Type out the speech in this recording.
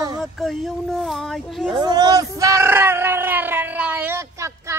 अहाँ कहियौ ना आइ की ओ सर रे रे रे रे काका।